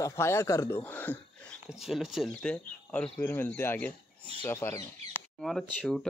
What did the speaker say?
सफाया कर दो। तो चलो चलते और फिर मिलते आगे सफ़र में। हमारा छोटा।